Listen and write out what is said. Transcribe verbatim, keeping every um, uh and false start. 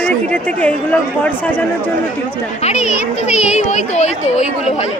কিটের থেকে এইগুলো ঘর সাজানোর জন্য ঠিকঠাক। আরে এর তো সেই এই ওই তো ওই তো ওইগুলো ভালো।